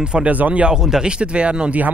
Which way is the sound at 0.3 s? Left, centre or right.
Right.